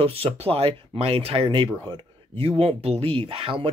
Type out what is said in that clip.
supply my entire neighborhood. You won't believe how much.